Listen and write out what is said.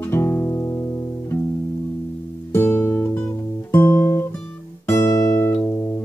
(no speech)